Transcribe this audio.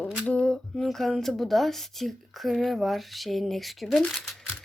Olduğunun kanıtı bu da. Sticker'ı var şeyin, Nextcube'ün.